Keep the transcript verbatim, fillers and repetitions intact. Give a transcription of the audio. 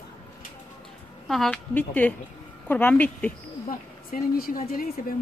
Aha bitti. Kurban bitti. Bak senin işin aceleyse ben.